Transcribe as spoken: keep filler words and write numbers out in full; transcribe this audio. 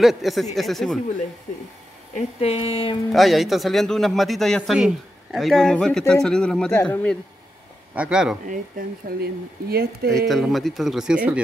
Sí, Ese, ese este ciboulette. Sí. Este... Ay, ahí están saliendo unas matitas, ya están. Sí, ahí podemos ver que están saliendo las matitas. Claro, mire. Ah, claro. Ahí están saliendo. Y este, ahí están las matitas recién saliendo.